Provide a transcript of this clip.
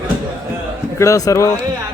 इकडं सर्व.